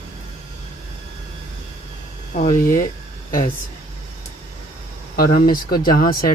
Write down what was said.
और ये ऐसे, और हम इसको जहाँ सेट।